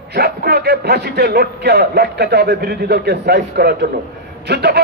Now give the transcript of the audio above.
সবগুলোকে ফাঁসিতে লটকাতে হবে বিরোধী দলকে সাইজ করার জন্য। যুদ্ধ।